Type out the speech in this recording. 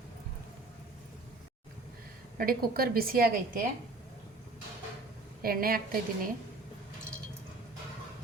ನೋಡಿ, ಕುಕ್ಕರ್ ಬಿಸಿಯಾಗೈತೆ. ಎಣ್ಣೆ ಹಾಕ್ತಾಯಿದ್ದೀನಿ.